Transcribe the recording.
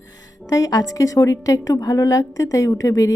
তাই আজকে শরীরটা একটু ভালো লাগতে তাই উঠে বেরিয়ে।